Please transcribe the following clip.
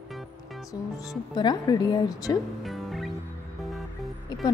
So சூப்பராக ready ஆயிடுச்சு. இப்போ.